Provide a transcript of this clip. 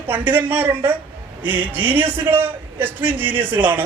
പണ്ഡിതന്മാരുണ്ട്, ഈ ജീനിയസുകൾ എക്സ്ട്രീം ജീനിയസുകളാണ്.